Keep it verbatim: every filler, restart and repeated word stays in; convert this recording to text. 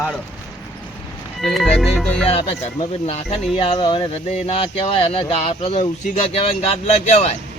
હાલો. પેલી હૃદય તો યાર આપણે ઘરમાં પેલી નાખે ને એ આવે, અને હૃદય ના કહેવાય અને ગા- આપણે તો ઉસીગા કહેવાય ને ગાદલા કહેવાય.